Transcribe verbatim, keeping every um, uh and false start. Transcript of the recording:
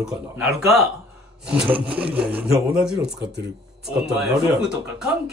かな。なるか。いやいや、同じの使ってる、使ったらなるやろ。服とか関係。